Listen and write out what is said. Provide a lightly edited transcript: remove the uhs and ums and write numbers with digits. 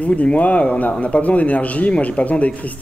Vous ni moi, on n'a pas besoin d'énergie, moi j'ai pas besoin d'électricité.